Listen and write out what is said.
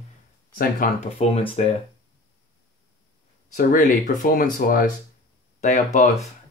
Same kind of performance there. So really, performance-wise, they are both